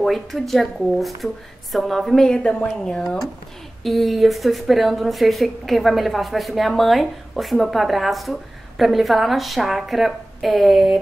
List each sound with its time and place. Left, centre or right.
0.0 s speech: centre
3.8 s speech: centre